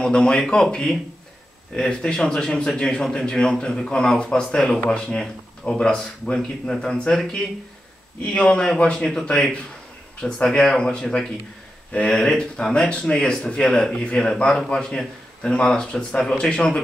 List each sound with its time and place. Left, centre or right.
0.0 s a man's voice: centre
8.2 s a man's voice: left